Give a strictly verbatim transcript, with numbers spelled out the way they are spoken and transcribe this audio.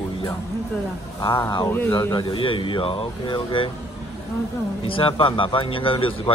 不一样。那个啦。啊，我知道，知道，柳叶鱼哦，OK OK。你现在饭吧，饭应该六十块。